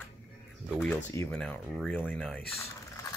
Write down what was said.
The wheels even out really nice.